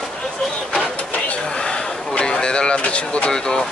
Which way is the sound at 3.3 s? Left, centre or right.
Centre.